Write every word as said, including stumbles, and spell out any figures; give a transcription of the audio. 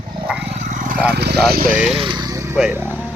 आता आम्ही चाललोय मुंबईला.